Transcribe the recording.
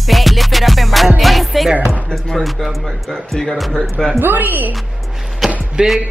Back, lift it up and murk that. There. That's twerk that like that till you got a hurt back. Booty. Big.